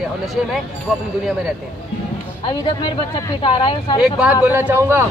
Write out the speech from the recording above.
और नशे में वो अपनी दुनिया में रहते हैं। अभी तक मेरे बच्चा पिटा रहा है। एक बात बोलना चाहूंगा।